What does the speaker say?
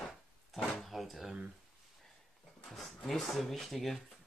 Dann halt das nächste Wichtige.